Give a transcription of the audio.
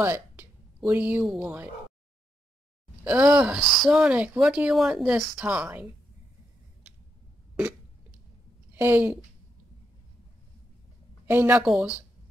What? What do you want? Ugh, Sonic, what do you want this time? Hey, Knuckles.